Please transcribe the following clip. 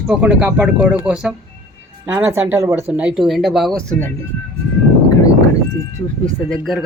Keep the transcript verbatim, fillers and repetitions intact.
పోకుండా కాపాడుకోవడం కోసం నానా తంటాలు పడుతున్నా. ఇటు ఎండ బాగా వస్తుందండి. ఇక్కడ ఇక్కడ చూపిస్తే దగ్గరగా.